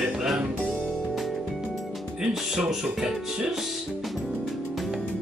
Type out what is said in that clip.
Vais prendre une sauce au cactus.